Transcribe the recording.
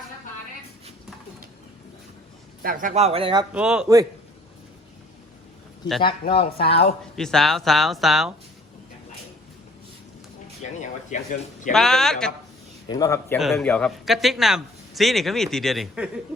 ตั้งซักว่าวไว้เลยครับ โอ้ อุ้ยพี่ชักน้องสาว พี่สาวสาวสาว เขียงอย่างว่าเขียงเครื่องเขียง ปาด เครื่องเดียวครับเห็นไหมครับเขียงเครื่องเดียวครับ กระติกน้ำสีนี่ก็มีตีเดียวนี่